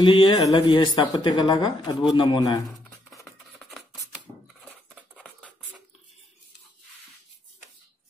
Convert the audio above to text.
ये अलग ही है, स्थापत्य कला का अद्भुत नमूना है।